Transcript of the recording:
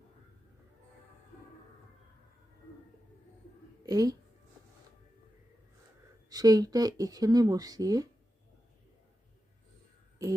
এই সেইটা এখানে বসিয়ে।